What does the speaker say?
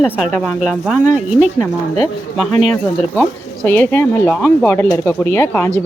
அசால்ட்டாக வாங்கலாம் வாங்க. இன்றைக்கி நம்ம வந்து மகானியாஸ் வந்திருக்கோம். ஸோ ஏற்கனவே நம்ம லாங் பார்டரில் இருக்கக்கூடிய காஞ்சிபுரம்.